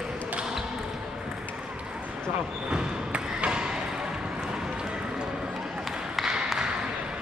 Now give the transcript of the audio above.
Ciao.